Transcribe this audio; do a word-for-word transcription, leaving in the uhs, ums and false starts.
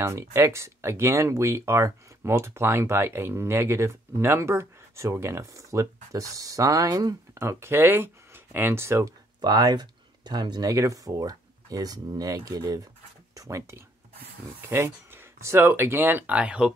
The x, again, we are multiplying by a negative number, so we're gonna flip the sign, okay? And so five times negative four is negative twenty, okay? So again, I hope